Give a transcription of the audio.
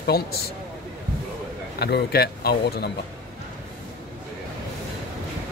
Response, and we will get our order number.